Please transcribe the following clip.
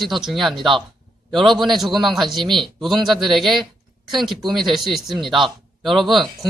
더 중요합니다. 여러분의 조그만 관심이 노동자들에게 큰 기쁨이 될 수 있습니다. 여러분,